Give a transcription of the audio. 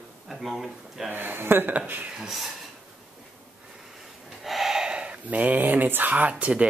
At the moment, yeah. Man, it's hot today.